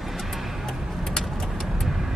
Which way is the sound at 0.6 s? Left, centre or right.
Centre.